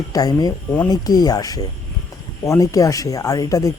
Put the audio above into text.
টাইমে অনেকেই আসে, অনেকে আসে। আর এটা।